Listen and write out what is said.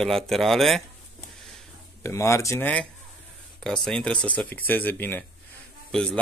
Laterale, pe margine, ca să intre să se fixeze bine.